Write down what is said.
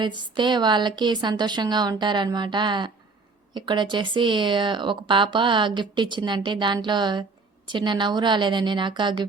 ఇస్తే వాళ్ళకి సంతోషంగా ఉంటారనమాట. ఇక్కడ వచ్చేసి ఒక పాప గిఫ్ట్ ఇచ్చిందంటే దాంట్లో చిన్న నవ్వు రాలేదండి నాకు ఆ గిఫ్ట్.